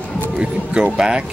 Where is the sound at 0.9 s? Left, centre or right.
Centre.